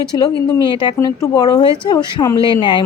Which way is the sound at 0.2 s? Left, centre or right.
Centre.